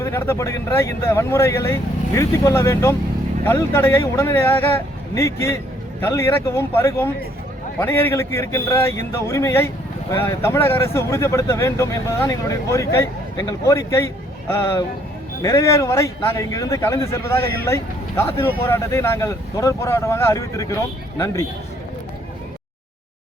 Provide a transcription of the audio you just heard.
நடத்தப்படுகின்ற இந்த வன்முறைகளை நிறுத்திக் கொள்ள வேண்டும். கல் தடையை உடனடியாக நீக்கி கல் இறக்கவும் பருகவும் பனையேறிகளுக்கு இருக்கின்ற இந்த உரிமையை தமிழக அரசு உறுதிப்படுத்த வேண்டும் என்பதுதான் எங்களுடைய கோரிக்கை. எங்கள் கோரிக்கை நிறைவேறும் வரை நாங்கள் இங்கிருந்து கலைந்து செல்வதாக இல்லை. காத்திருப்பு போராட்டத்தை நாங்கள் தொடர் போராட்டமாக அறிவித்திருக்கிறோம். நன்றி.